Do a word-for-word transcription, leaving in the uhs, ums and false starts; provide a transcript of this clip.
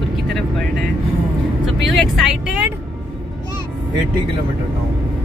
की तरफ बढ़ रहे हैं। So Piyu excited? Eighty kilometre now.